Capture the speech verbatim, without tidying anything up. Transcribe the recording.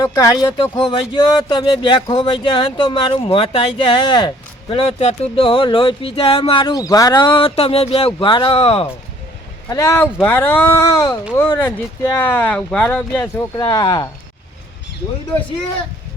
કાર્ય તો ખોવાઈ ગયો, તમે બે ખોવાઈ જાય તો મારું મોત આવી જાય. પેલો ચતુર્દોહો લોહી પી જાય મારું. ઉભા રહો તમે બે, ઉભા રહો. અલે ઉભા રહો, ઓ રંજીત્યા, ઉભા રહો બે છોકરા. જોઈ ડોશી.